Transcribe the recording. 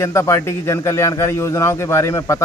जनता party की जन कल्याणकारी योजनाओं के बारे में पता।